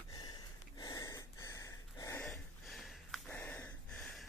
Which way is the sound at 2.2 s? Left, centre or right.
Centre.